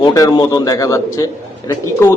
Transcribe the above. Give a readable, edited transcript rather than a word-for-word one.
কোটের মতন দেখা যাচ্ছে। এটা কি কবুতর?